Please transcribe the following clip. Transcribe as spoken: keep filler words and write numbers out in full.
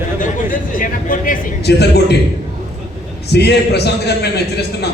చితకొట్టి. CI Prashanth గారు మేము హెచ్చరిస్తున్నాం.